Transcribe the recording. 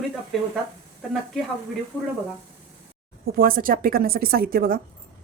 आप्पे होतात, तर नक्की हा व्हिडिओ पूर्ण बघा. उपवासाचे आप्पे करण्यासाठी साहित्य बघा.